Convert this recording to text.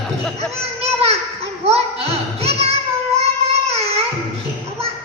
Abang nih, Bang. Kan. เออ แม่นอนเลยเลยนะ Abang.